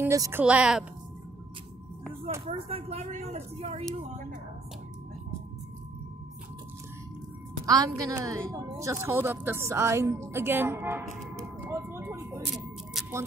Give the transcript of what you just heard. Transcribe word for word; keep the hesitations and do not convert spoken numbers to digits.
This collab. This is our first time collaborating on the T R E line. I'm gonna just hold up the sign again. Oh, it's one twenty-three. one.